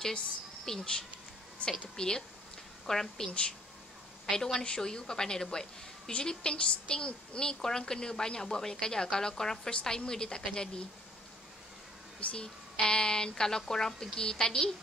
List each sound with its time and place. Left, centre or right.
0.7 s a woman's voice: centre
1.6 s a woman's voice: left
2.0 s a woman's voice: centre
4.3 s a woman's voice: centre
12.2 s a woman's voice: left
12.7 s a woman's voice: centre